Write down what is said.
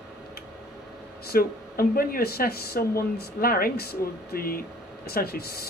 So, and when you assess someone's larynx, or the essentially